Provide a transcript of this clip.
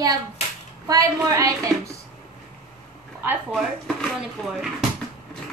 We have 5 more items. 4, 24.